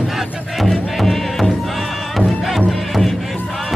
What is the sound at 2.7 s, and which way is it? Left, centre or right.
Music, centre.